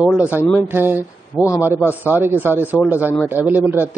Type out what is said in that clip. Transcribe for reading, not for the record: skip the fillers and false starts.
Solved assignment हैं वो हमारे पास सारे के सारे sold assignment available रहते।